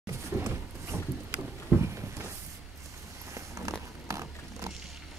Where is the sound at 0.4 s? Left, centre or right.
Right.